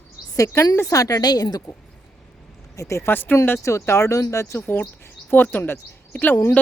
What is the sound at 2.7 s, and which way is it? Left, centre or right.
Speech, left.